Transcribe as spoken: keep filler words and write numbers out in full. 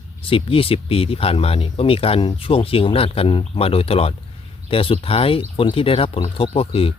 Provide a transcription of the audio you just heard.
สิบยี่สิบ ปีที่ผ่านมานี่ก็มีการช่วงชิงอำนาจกันมาโดยตลอด แต่สุดท้ายคนที่ได้รับผลกระทบก็คือ